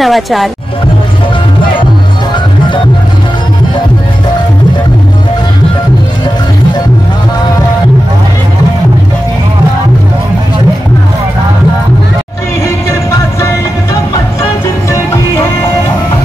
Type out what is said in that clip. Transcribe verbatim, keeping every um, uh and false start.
नवाचार।